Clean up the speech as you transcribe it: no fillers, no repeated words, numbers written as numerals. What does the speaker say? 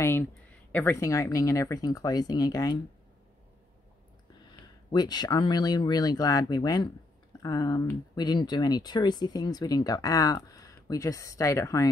Everything opening and everything closing again, which I'm really, really glad we went. We didn't do any touristy things. We didn't go out. We just stayed at home.